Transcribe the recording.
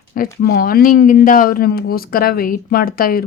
But ಮಾರ್ನಿಂಗಿಂದ ಅವ್ರು ನಿಮಗೋಸ್ಕರ weight ಮಾಡ್ತಾ.